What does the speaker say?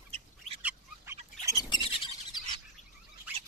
(no speech)